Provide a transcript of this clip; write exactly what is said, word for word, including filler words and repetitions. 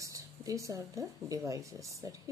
These are the devices, that